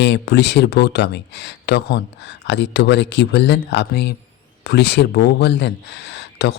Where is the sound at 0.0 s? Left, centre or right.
Left.